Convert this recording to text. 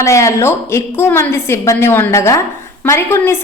సచివాలయాల్లో ఎక్కువ మంది సిబ్బంది ఉండగా మరికొన్ని.